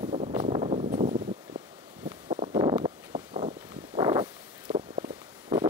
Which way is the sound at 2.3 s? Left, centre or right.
Centre.